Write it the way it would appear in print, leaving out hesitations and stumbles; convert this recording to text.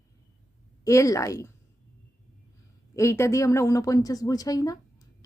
LI, এইটা দিয়ে আমরা 49 বোঝাই না?